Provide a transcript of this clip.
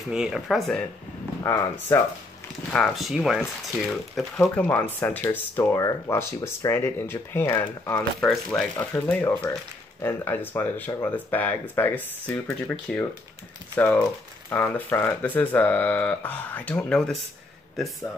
Me a present. She went to the Pokemon Center store while she was stranded in Japan on the first leg of her layover. And I just wanted to show everyone this bag. This bag is super duper cute. So on the front, this is a, oh, I don't know this.